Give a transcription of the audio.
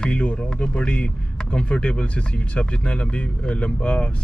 Feel हो रहा होगा, बड़ी कंफर्टेबल सी सीट्स। आप जितना लंबा।